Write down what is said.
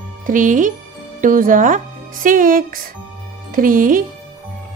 3 2 are 6, 3.